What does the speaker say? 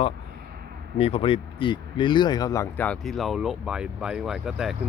มีผลผลิตอีกเรื่อยๆครับ หลังจากที่เราโละใบใบใหม่ก็แตกขึ้น